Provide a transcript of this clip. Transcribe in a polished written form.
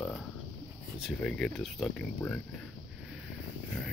Let's see if I can get this fucking burnt. Alright.